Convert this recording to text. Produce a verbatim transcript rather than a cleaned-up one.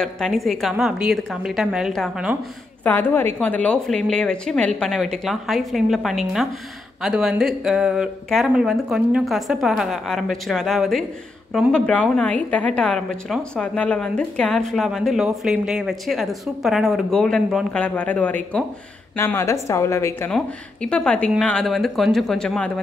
தண்ணி சேர்க்காம அப்படியே அது கம்ப்ளீட்டாக மெல்ட் ஆகணும். ஸோ அது வரைக்கும் அதை லோ ஃப்ளேம்லேயே வச்சு மெல்ட் பண்ண விட்டுக்கலாம். ஹை ஃப்ளேமில் பண்ணிங்கன்னா அது வந்து கேரமல் வந்து கொஞ்சம் கசப்பாக ஆரம்பிச்சிடும். அதாவது ரொம்ப ப்ரௌன் ஆகி திகட்ட ஆரம்பிச்சிரும். ஸோ அதனால் வந்து கேர்ஃபுல்லாக வந்து லோ ஃப்ளேம்லேயே வச்சு அது சூப்பரான ஒரு golden brown colour வர்றது வரைக்கும் நாம் அதை ஸ்டவ்வில் வைக்கணும். இப்போ பார்த்திங்கன்னா அது வந்து கொஞ்சம் கொஞ்சமாக அது வந்து.